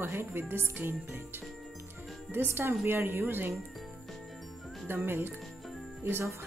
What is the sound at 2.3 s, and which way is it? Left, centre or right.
Speech, right.